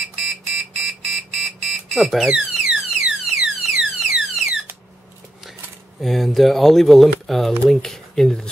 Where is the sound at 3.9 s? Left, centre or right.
Centre.